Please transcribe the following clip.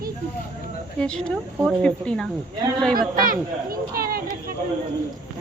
ಎಷ್ಟು? 450ನಾ? 150?